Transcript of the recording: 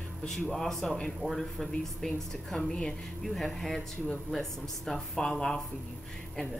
But you also, in order for these things to come in, you have had to have let some stuff fall off of you. And the